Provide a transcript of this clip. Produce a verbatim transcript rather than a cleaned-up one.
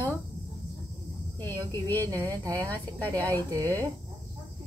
네, 여기 위에는 다양한 색깔의 아이들.